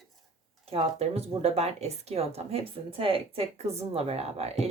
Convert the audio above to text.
Kağıtlarımız burada, ben eski yöntem. Hepsini tek tek kızımla beraber.